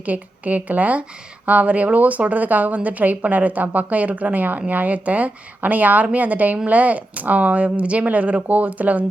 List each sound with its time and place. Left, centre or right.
0.0 s speech: right